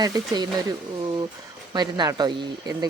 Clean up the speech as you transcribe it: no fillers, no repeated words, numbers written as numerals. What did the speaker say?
ആയിട്ട് ചെയ്യുന്നൊരു മരുന്നാട്ടോ ഈ എന്തെങ്കിലും.